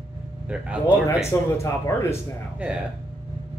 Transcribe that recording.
They're out. Well, and that's some of the top artists now. Yeah.